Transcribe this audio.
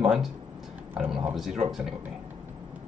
Mind. I don't want to harvest these rocks anyway.